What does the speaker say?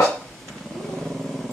(no speech)